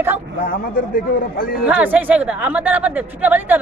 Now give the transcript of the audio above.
আমাদের দেখে ওরা পালিয়ে। হ্যাঁ, সেই কথা, আমাদের আবার ছুটে পালিয়ে।